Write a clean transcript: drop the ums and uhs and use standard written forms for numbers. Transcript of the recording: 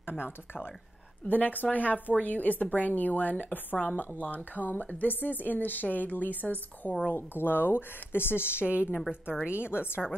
amount of color. The next one I have for you is the brand new one from Lancome. This is in the shade Lisa's Coral Glow. This is shade number 30. Let's start with